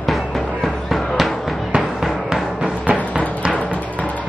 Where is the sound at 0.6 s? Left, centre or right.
Centre.